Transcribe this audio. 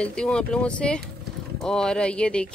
मिलती हूँ आप लोगों से। और ये देखिए।